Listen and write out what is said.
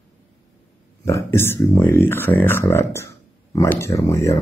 Ndax esprit mooy li xëy xalaat, matière mooy yaram.